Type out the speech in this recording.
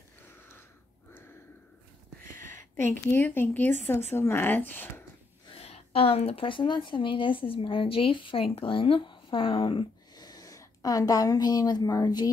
Thank you so, so much. The person that sent me this is Margie Franklin from Diamond Painting with Margie.